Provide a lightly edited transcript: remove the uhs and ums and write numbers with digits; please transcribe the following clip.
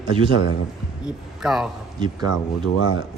อายุเท่าไหร่ครับ 29ครับ 29โหถือว่า